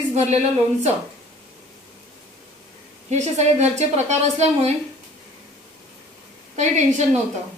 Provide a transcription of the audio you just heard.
भरलेलं लोणचं, हे असे सगळे घरचे प्रकार असल्यामुळे काही टेन्शन नव्हतं.